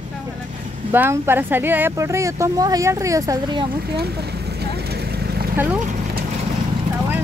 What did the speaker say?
Vamos para salir allá por el río. De todos modos, allá al río saldríamos siempre. Salud.